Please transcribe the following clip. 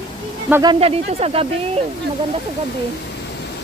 Maganda dito sa gabi. Maganda sa gabi.